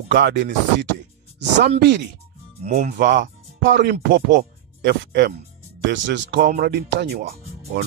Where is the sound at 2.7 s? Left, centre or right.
Right.